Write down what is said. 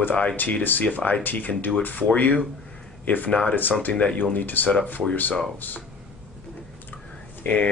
With IT to see if IT can do it for you. If not, it's something that you'll need to set up for yourselves.